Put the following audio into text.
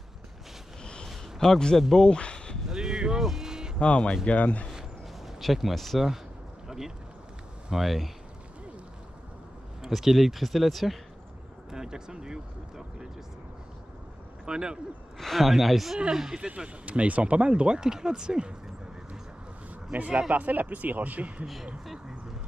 Ah, que vous êtes beaux! Salut! Oh my God. Check-moi ça. Va bien. Ouais. Est-ce qu'il y a de l'électricité là-dessus? Jackson, do you put off electricity? Find out. Ah, nice. Mais ils sont pas mal droits, tes carottes dessus. Mais c'est la parcelle la plus rocher.